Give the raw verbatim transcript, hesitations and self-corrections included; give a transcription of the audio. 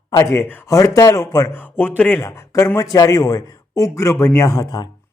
આજે હડતાલ ઉપર ઉતરેલા કર્મચારીઓએ ઉગ્ર બન્યા હતા.